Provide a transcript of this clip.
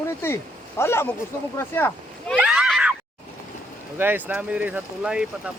Community. Hala mo gusto mo grasya. So guys, nami diri sa tulay.